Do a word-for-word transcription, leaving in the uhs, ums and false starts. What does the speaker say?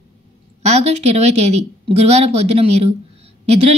August ఇరవై తేదీ గురువారం పొద్దున మీరు నిద్ర.